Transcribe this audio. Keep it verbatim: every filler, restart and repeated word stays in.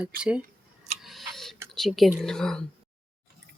হচ্ছে চিকেন।